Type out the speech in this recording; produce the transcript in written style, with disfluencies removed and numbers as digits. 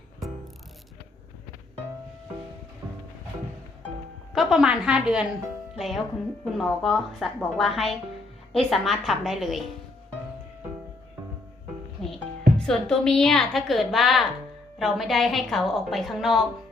ก็ประมาณ 5 เดือนแล้วคุณหมอก็บอกว่าให้สามารถทำได้เลย นี่ส่วนตัวเมียถ้าเกิดว่าเราไม่ได้ให้เขาออกไปข้างนอก